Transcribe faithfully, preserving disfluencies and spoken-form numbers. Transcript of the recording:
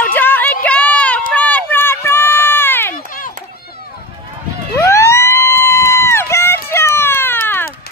Dalton, go! Run, run, run! Woo! Good job!